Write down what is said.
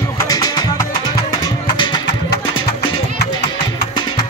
(no speech)